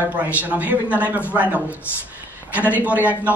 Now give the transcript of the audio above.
Vibration. I'm hearing the name of Reynolds. Can anybody acknowledge?